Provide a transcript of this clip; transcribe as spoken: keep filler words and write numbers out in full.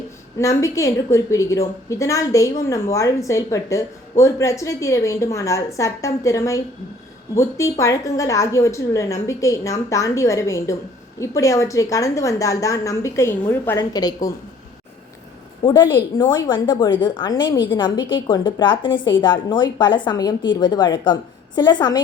நம்பிக்கை என்று குறிப்பிடுகிறோம். இதனால் தெய்வம் நம் வாழ்வில் செயல்பட்டு ஒரு பிரச்சனை தீர வேண்டுமானால் சட்டம், திறமை, புத்தி, பழக்கங்கள் ஆகியவற்றில் உள்ள நம்பிக்கை நாம் தாண்டி வர வேண்டும். இப்படி அவற்றை கடந்து வந்தால்தான் நம்பிக்கையின் முழு பலன் கிடைக்கும். உடலில் நோய் வந்தபொழுது அன்னை மீது நம்பிக்கை கொண்டு பிரார்த்தனை செய்தால் நோய் பல சமயம் தீர்வது வழக்கம். சில சமய.